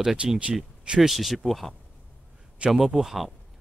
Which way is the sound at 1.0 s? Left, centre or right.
Centre.